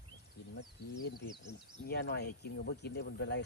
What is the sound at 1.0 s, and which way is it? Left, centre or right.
Speech, left.